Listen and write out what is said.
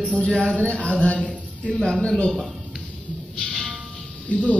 ಪೂಜೆ ಆದರೆ ಆದ ಹಾಗೆ, ಇಲ್ಲ ಅಂದರೆ ಲೋಪ. ಇದು.